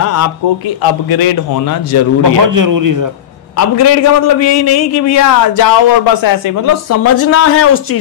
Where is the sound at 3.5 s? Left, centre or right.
Left.